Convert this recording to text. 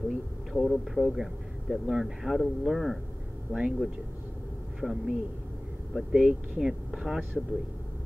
Total program that learned how to learn languages from me, but they can't possibly.